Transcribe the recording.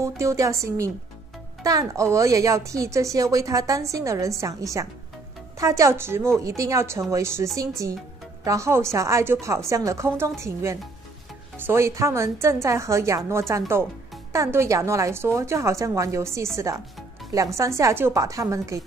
丢掉性命，但偶尔也要替这些为他担心的人想一想。他叫直木一定要成为10星级，然后小爱就跑向了空中庭院。所以他们正在和亚诺战斗，但对亚诺来说就好像玩游戏似的，两三下就把他们给。